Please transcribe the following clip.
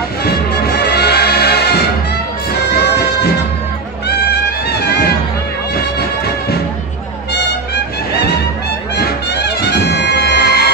(no speech)